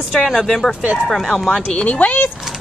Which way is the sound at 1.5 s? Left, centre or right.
Left.